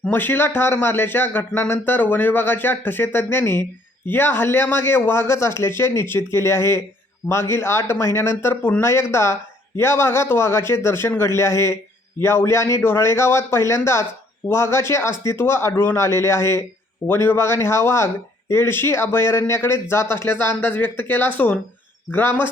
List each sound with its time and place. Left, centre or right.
0.1 s a man's voice: left